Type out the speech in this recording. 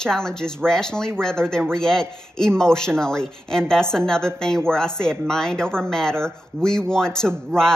Challenges rationally rather than react emotionally. And that's another thing where I said mind over matter. We want to